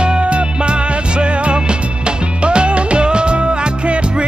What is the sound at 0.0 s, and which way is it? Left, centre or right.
Music, right.